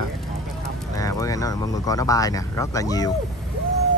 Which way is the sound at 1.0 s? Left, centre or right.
Centre.